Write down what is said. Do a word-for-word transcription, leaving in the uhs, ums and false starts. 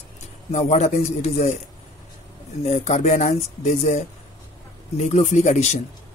Now what happens, it is a, a carbanions, there is a nucleophilic addition.